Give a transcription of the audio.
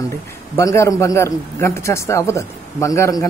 బంగారం బంగారం గంట చేస్తే అవ్వదు. అది బంగారం.